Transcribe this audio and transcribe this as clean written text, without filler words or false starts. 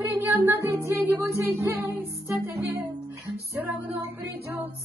Непременно где-нибудь есть ответ, все равно придется.